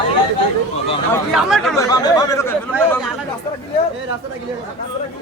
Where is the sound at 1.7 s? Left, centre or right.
Centre.